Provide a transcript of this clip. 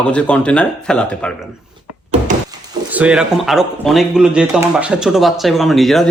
কাগজের কন্টেনারে ফেলাতে পারবেন। সো এরকম আরো অনেকগুলো, যেহেতু আমার বাসায় ছোট বাচ্চা এবং আমরা নিজেরা।